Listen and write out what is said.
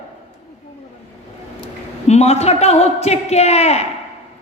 মাথাটা হচ্ছে ক্যা।